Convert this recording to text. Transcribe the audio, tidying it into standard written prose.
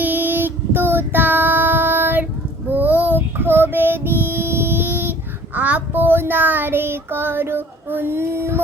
রিক্ত তার বক্ষ বেদী আপনারে কর।